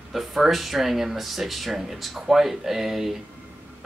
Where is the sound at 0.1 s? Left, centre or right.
Centre.